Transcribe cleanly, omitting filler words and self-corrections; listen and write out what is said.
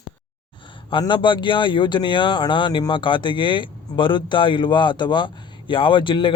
ಅನ್ನಭಾಗ್ಯ ಯೋಜನೆಯ ಹಣ ನಿಮ್ಮ ಖಾತೆಗೆ ಬರುತ್ತಾ ಇಲ್ವಾ ಅಥವಾ ಯಾವ ಜಿಲ್ಲೆಗಳ.